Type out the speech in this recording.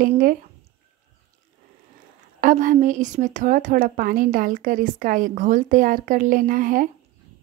लेंगे। अब हमें इसमें थोड़ा थोड़ा पानी डालकर इसका एक घोल तैयार कर लेना है।